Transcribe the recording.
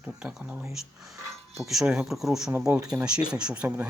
Тут так аналогічно. Поки що я його прикручу на болтики на 6, якщо все буде.